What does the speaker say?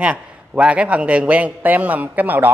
Ha. Và cái phần tiền quen tem là cái màu đỏ.